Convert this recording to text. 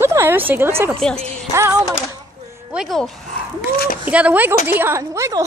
Look at my lipstick. It looks like a penis. Oh my god. Wiggle. You got to wiggle, Dion. Wiggle.